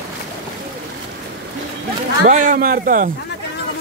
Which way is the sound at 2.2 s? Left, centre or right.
Right.